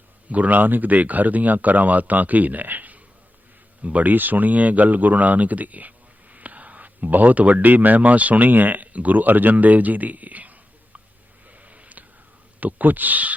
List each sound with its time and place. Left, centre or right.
0.3 s speech: right
11.5 s a sound: right
12.5 s speech: right